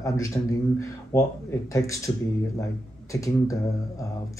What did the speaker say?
Understanding what it takes to be like taking the